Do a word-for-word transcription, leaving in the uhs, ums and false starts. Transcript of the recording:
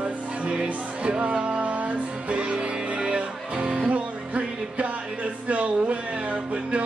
Disgust me. War and greed have gotten us nowhere, but no.